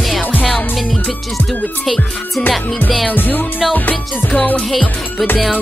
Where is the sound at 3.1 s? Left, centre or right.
Left.